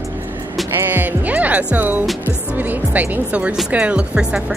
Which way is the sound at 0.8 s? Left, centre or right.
Right.